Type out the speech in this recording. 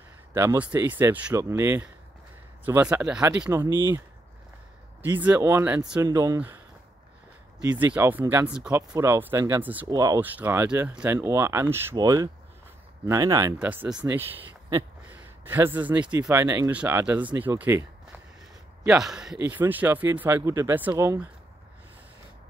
Da musste ich selbst schlucken. Nee, sowas hatte ich noch nie. Diese Ohrenentzündung, die sich auf den ganzen Kopf oder auf dein ganzes Ohr ausstrahlte, dein Ohr anschwoll. Nein, nein, das ist nicht die feine englische Art, das ist nicht okay. Ja, ich wünsche dir auf jeden Fall gute Besserung.